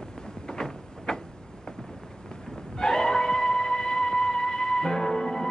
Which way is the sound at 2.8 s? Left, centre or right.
Centre.